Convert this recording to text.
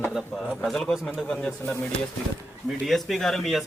తప్ప ప్రజల కోసం ఎందుకు పనిచేస్తున్నారు మీ డిఎస్పీ గారు? మీ డిఎస్పీ గారు, మీ